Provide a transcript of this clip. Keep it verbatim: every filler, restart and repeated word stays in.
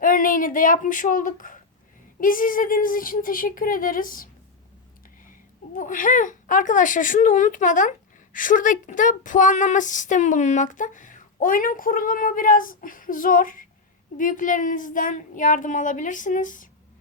Örneğini de yapmış olduk. Bizi izlediğiniz için teşekkür ederiz. Bu, he, arkadaşlar şunu da unutmadan şurada da puanlama sistemi bulunmakta. Oyunun kurulumu biraz zor. Büyüklerinizden yardım alabilirsiniz.